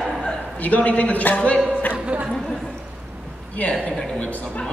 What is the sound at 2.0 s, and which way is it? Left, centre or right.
Chatter, right.